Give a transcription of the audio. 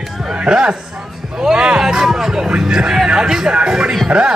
Раз. Раз.